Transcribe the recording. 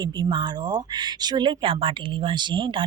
တင်ပြီးမှာတော့ရွှေလိပ်ပြာပါတီလေးပါရှင်။ဒါ